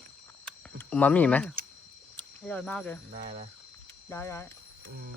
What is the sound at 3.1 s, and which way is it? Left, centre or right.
Speech, right.